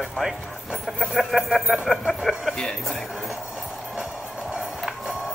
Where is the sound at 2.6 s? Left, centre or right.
Centre.